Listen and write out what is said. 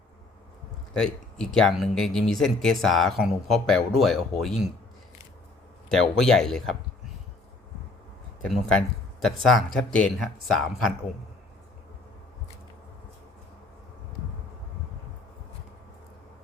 และอีกอย่างหนึ่งยังมีเส้นเกษาของหลวงพ่อแป๋วด้วยโอ้โหยิ่ง แจ๋วไปใหญ่เลยครับ จำนวนการจัดสร้างชัดเจนฮะ 3,000 องค์